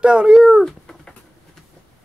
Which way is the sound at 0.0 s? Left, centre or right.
Centre.